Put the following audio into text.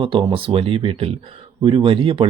Thomas വലിയ വീട്ടിൽ ഒരു വലിയ പള്ളി.